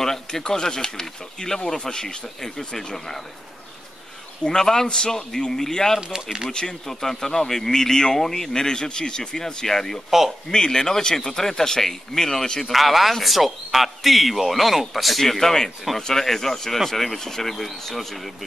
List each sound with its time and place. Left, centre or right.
0.0 s speech: centre
4.5 s speech: centre
12.7 s speech: centre